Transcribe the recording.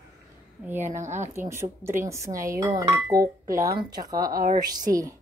Ayan ang aking soft drinks ngayon. Coke lang, tsaka RC.